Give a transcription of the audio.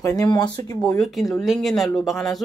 Prenez-moi soki boyoki lolenge nalobaka nazo.